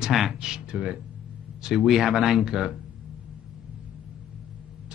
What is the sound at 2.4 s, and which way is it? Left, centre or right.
Speech, centre.